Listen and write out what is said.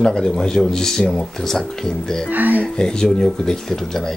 中でも非常に自信を持っている作品で、非常によくできてるんじゃない。